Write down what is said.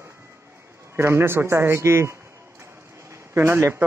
फिर हमने सोचा है कि क्यों ना लैपटॉप।